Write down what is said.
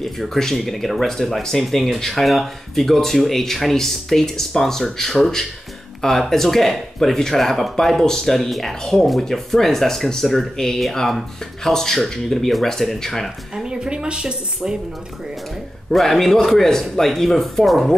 If you're a Christian, you're going to get arrested. Like same thing in China. If you go to a Chinese state-sponsored church, it's okay. But if you try to have a Bible study at home with your friends, that's considered a house church, and you're going to be arrested in China. I mean, you're pretty much just a slave in North Korea, right? Right. I mean, North Korea is like even far worse.